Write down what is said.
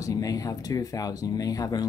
You may have 2,000, you may have only